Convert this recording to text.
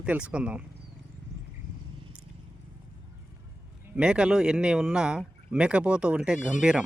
తెలుసుకుందాం. మేకలు ఎన్ని ఉన్నా మేకపోతు ఉంటే గంభీరం.